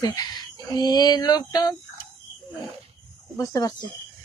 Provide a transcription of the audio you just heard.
এই লোকটা বুঝতে পারছি।